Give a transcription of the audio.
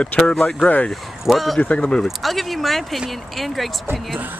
A turd like Greg, what did you think of the movie? I'll give you my opinion and Greg's opinion.